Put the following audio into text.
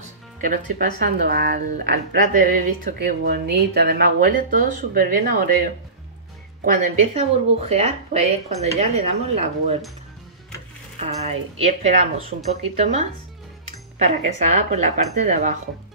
Que lo estoy pasando al plato, habéis visto qué bonito, además huele todo súper bien a Oreo. Cuando empieza a burbujear, pues es cuando ya le damos la vuelta. Ahí. Y esperamos un poquito más para que se haga por la parte de abajo.